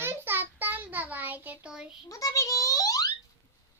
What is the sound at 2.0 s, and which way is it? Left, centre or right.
A child's voice, left.